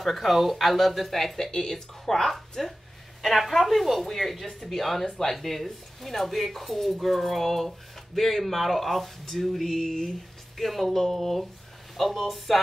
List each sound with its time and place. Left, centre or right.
0.0 s speech: centre
2.2 s speech: centre
9.8 s speech: centre